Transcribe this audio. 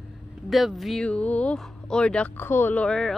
The view or the color.